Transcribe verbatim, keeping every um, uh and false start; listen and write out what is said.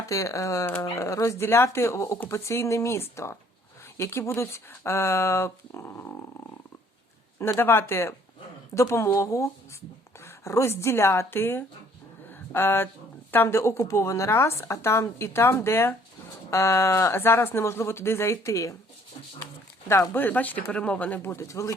Е, розділяти окупаційне місто, які будуть е, м, надавати допомогу, розділяти е, там, де окуповано раз, а там і там, де е, зараз неможливо туди зайти. Да, ви бачите, перемовини будуть великі.